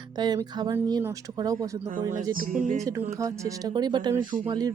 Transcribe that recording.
তাই আমি খাবার নিয়ে নষ্ট করাও পছন্দ করি না, যেটুকু নিই সেটুকু খাওয়ার চেষ্টা করি। বাট আমি রুমালি।